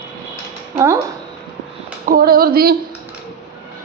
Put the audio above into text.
కోడి ఎవరిది?